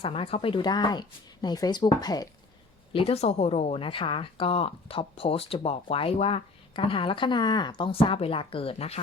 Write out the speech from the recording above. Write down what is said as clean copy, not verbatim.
สามารถเข้าไปดูได้ใน Facebook Page Little Sohoro นะคะก็ Top Post จะบอกไว้ว่าการหาลัคนาต้องทราบเวลาเกิดนะคะ